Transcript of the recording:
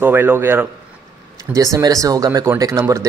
तो भाई लोग यार जैसे मेरे से होगा मैं कॉन्टैक्ट नंबर दे।